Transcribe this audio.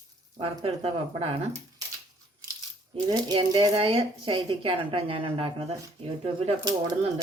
വറുത്തെടുത്ത പപ്പടമാണ് ഇത്. എന്റേതായ ശൈലിക്കാണ് കേട്ടോ ഞാൻ ഉണ്ടാക്കുന്നത്. യൂട്യൂബിലൊക്കെ ഓടുന്നുണ്ട്.